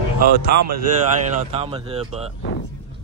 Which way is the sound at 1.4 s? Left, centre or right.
Centre.